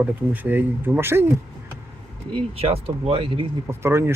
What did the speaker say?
Тому що я їжджу в машині і часто бувають різні посторонні.